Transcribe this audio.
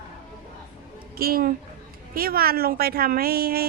กิ่ง พี่วานลงไปทำให้